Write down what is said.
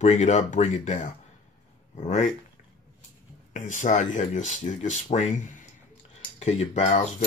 Bring it up, bring it down. All right. Inside you have your spring. Okay, your barrels.